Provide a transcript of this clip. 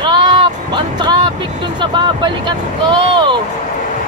Ang traffic dun sa babalikan ko.